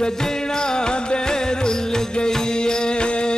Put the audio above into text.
सजना दे रुल गई।